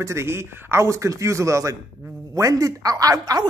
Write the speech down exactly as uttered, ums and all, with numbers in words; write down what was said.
To the Heat, I was confused a little. I was like, when did I, I, I was